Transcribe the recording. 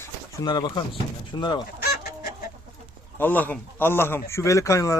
Şunlara bakar mısın ya? Şunlara bak. Allah'ım, Allah'ım şu veli kaynılara.